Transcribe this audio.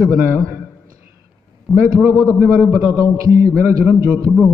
बनाया। मैं थोड़ा बहुत अपने बारे में बताता हूँ कि मेरा जन्म जोधपुर में।